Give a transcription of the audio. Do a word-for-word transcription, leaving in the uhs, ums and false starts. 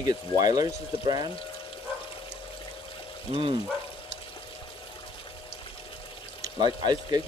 It's Wyler's is the brand. Mmm. Like ice cake.